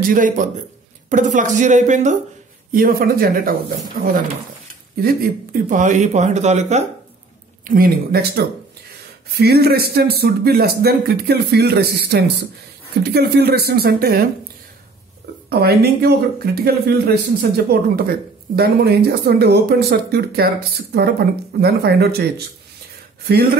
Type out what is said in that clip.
Zero అయిపోద్ది. ఎప్పుడైతే flux zero అయిపోయిందో ఈఎంఎఫ్ అనేది జనరేట్ అవ్వదన్నమాట. ఇది ఈ point taluka meaning. Next, field resistance should be less than critical field resistance. Critical field resistance అంటే ఆ వైండింగ్కి ఒక critical field resistance అని చెప్పి ఒకటి ఉంటుంది. దాన్ని మనం ఏం చేస్తామంటే open circuit characteristic ద్వారా దాన్ని ఫైండ్ అవుట్ చేయొచ్చు. ఫీల్డ్